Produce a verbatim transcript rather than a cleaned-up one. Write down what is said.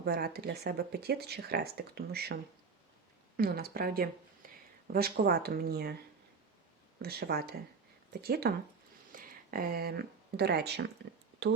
Обирати для себе петіт чи хрестик, тому що, ну, насправді важкувато мені вишивати петітом. Е, до речі, тут